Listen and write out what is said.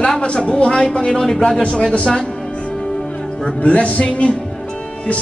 Salamat sa buhay, Panginoon, ni Brother Soeda-san, for blessing.